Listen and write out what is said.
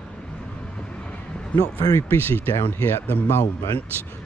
Not very busy down here at the moment.